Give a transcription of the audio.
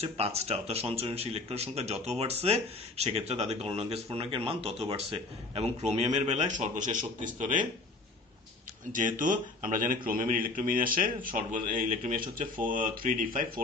5টা, অর্থাৎ সঞ্চরণশীল ইলেকট্রন সংখ্যা যত বাড়ছে সেক্ষেত্রে তাদের গলনাঙ্কের স্ফুটনাঙ্কের মান তত বাড়ছে। এবং ক্রোমিয়ামের বেলায় সর্বশেষ শক্তি স্তরে, যেহেতু আমরা জানি ক্রোমিয়ামের ইলেকট্রন বিন্যাসে ইলেকট্রন বিন্যাস হচ্ছে 3d5।